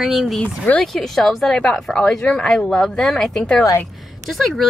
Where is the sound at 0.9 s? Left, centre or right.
Centre.